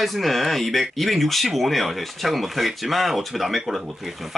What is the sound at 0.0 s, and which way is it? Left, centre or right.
Speech, centre.